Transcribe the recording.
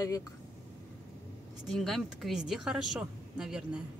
С деньгами так везде хорошо, наверное.